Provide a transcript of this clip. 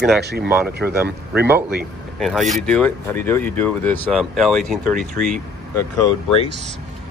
Can actually monitor them remotely. And how you do it? How do you do it? You do it with this L1833 code brace.